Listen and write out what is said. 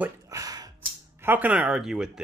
But how can I argue with this?